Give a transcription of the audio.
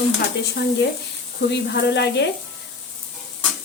ভাতের সঙ্গে খুবই ভালো লাগে।